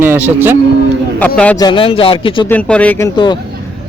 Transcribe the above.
নিয়ে এসেছে। আপনারা জানেন যে আর কিছুদিন পরেই কিন্তু